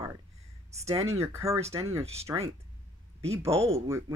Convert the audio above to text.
Stand in your courage, stand in your strength. Be bold.